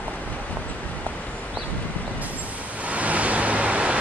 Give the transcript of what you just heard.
(no speech)